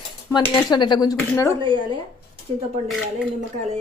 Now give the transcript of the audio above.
మన చూడండి ఎట్లా గుంజుకుంటున్నాడు. వేయాలి, చింతపండు వేయాలి, నిమ్మకాయలు.